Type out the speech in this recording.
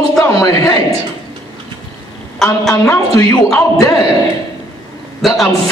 Poster on my head and announce to you out there that I'm